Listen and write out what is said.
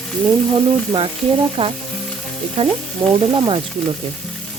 নুন হলুদ মাখিয়ে রাখা এখানে মৌরলা মাছগুলোকে।